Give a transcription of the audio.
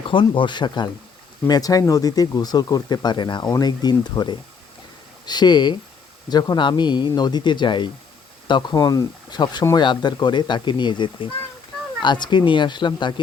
এখন বর্ষাকাল, মেছাই নদীতে গোসল করতে পারে না অনেক দিন ধরে। সে যখন আমি নদীতে যাই তখন সবসময় আবদার করে তাকে নিয়ে যেতে। আজকে নিয়ে আসলাম তাকে।